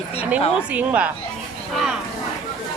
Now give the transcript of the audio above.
อันนี้งูสิงบ่ ค่ะ